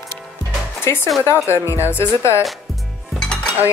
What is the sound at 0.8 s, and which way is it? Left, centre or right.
Speech, left.